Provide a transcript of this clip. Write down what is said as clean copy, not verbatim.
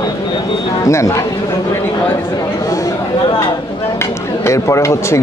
নেন। এরপরে হচ্ছে।